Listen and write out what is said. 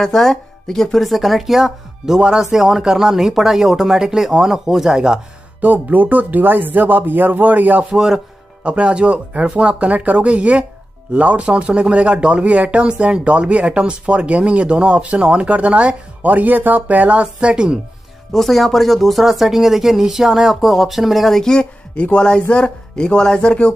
रहता है। देखिए फिर से कनेक्ट किया, दोबारा से ऑन करना नहीं पड़ा, ये ऑटोमेटिकली ऑन हो जाएगा। तो ब्लूटूथ डिवाइस जब आप ईयरबड या फिर अपना जो हेडफोन आप कनेक्ट करोगे, ये लाउड साउंड सुनने को मिलेगा। Dolby Atmos and Dolby Atmos for gaming, ये दोनों ऑप्शन ऑन कर देना है। और ये था पहला सेटिंग। दोस्तों यहाँ पर जो दूसरा सेटिंग है, देखिए नीचे आना है, आपको ऑप्शन मिलेगा, देखिए इक्वलाइजर। इक्वलाइजर के